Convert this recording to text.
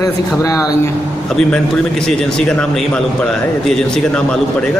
ऐसी खबरें आ रही हैं। अभी मैनपुरी में किसी एजेंसी का नाम नहीं मालूम पड़ा है। यदि एजेंसी का नाम मालूम पड़ेगा।